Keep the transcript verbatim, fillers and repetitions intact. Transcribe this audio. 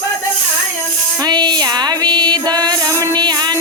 બદલાય નહીં. આવી ધર્મની.